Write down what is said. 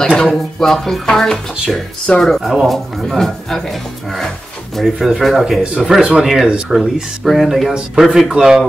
Like a welcome card? Sure. Sort of. I won't. I'm not. Okay. All right. Ready for the first? Okay, so the first one here is Purlisse brand, I guess. Perfect Glow.